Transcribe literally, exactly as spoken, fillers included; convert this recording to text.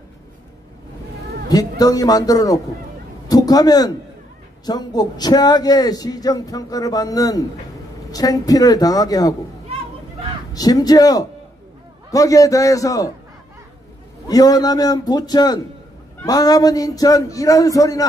빚덩이 만들어 놓고 툭하면 전국 최악의 시정평가를 받는 챙피를 당하게 하고, 심지어 거기에 더해서 이혼하면 부천, 망하면 인천 이런 소리나.